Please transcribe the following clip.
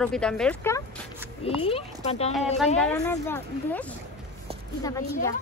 Ropita en Bershka y pantalones de beige y zapatillas.